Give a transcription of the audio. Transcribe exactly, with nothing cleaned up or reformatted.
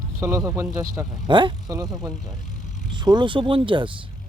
ষোলোশো পঞ্চাশ টাকা। হ্যাঁ, ষোলোশো পঞ্চাশ। ষোলোশো পঞ্চাশ।